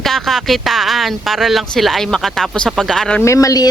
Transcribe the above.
Kakakitaan para lang sila ay makatapos sa pag-aaral. May maliit